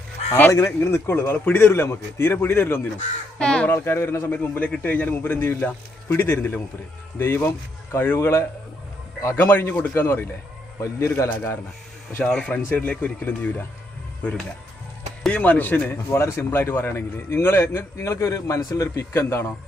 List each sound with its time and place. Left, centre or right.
0.5 s a man's voice: left
3.3 s speech: centre
3.7 s a man's voice: left
12.3 s a man's voice: centre
15.9 s speech: left